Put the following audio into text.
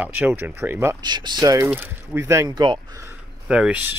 Children, pretty much. So we've then got various